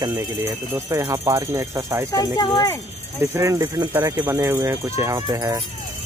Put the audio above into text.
करने के लिए है। तो दोस्तों यहाँ पार्क में एक्सरसाइज करने के लिए डिफरेंट डिफरेंट तरह के बने हुए हैं। कुछ यहाँ पे है।